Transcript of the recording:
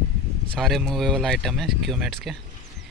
सारे movable item है क्यूमेट्स के।